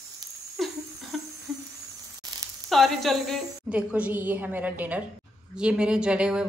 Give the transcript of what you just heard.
सारे जल गए। देखो जी, ये है मेरा डिनर। ये मेरे जले हुए।